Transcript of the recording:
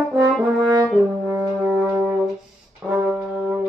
(no speech)